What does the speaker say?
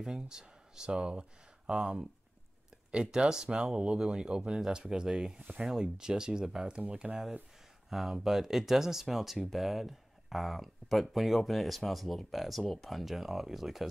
So it does smell a little bit when you open it. That's because they apparently just used the bathroom looking at it. But it doesn't smell too bad. But when you open it, it smells a little bad. It's a little pungent, obviously, because